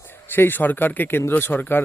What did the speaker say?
সেই সরকারকে কেন্দ্র সরকার।